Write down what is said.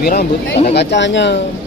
Rambut ada kacanya.